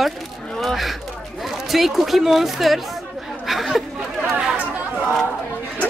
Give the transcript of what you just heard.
Twee Cookie Monsters.